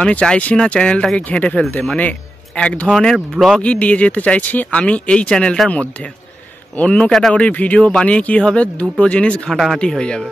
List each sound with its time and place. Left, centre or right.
0.0 s a man's voice: centre
2.9 s speech: centre
3.6 s speech: left
6.8 s speech: centre
7.3 s speech: left
9.5 s speech: centre
9.8 s speech: centre